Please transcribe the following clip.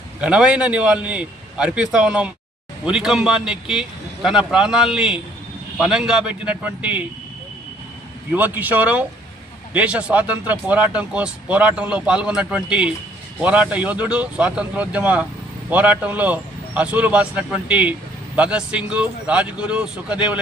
ఘనమైన నివాళిని అర్పిస్తూ ఉన్నాం. ఉరికంబాన్ని ఎక్కి తన ప్రాణాల్ని పణంగా పెట్టినటువంటి యువ కిషోరం, దేశ స్వాతంత్ర పోరాటంలో పాల్గొన్నటువంటి పోరాట యోధుడు, స్వాతంత్రోద్యమ పోరాటంలో అసూలు బాసినటువంటి భగత్ సింగ్, రాజ్గురు, సుఖదేవుల.